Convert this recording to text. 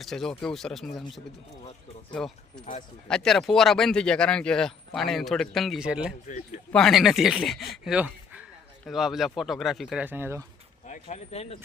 છે. જો, કેવું સરસ મજાનું છે બધું. જો, અત્યારે ફુવારા બંધ થઈ ગયા, કારણ કે પાણીની થોડીક તંગી છે, એટલે પાણી નથી. એટલે જો જો, આ બધા ફોટોગ્રાફી કરે છે અહીંયા જો.